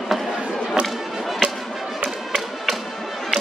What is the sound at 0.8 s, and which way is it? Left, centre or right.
Music, right.